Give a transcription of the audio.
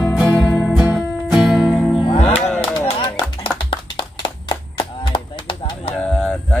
Rồi, tới chú Tám. Giờ tới.